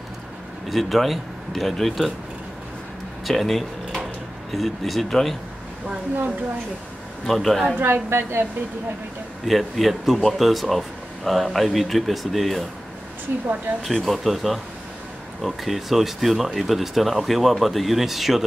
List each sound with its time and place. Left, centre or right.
0.7 s speech: centre
3.3 s speech: centre
7.2 s speech: centre
7.8 s a woman's voice: right
9.5 s speech: centre
13.9 s speech: centre